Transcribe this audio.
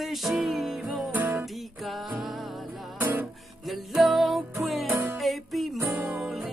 ရှိဖို့အဓိကလားနှလုံးဖွင့်အိပ်ပြီးမိုးလ